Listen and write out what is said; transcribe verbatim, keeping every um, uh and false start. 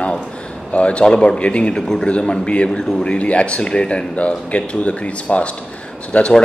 Now. Uh, it's all about getting into good rhythm and be able to really accelerate and uh, get through the crease fast. So that's what.